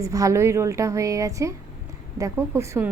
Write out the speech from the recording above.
ভালোই রোলটা হয়ে গেছে, দেখো খুব সুন্দর।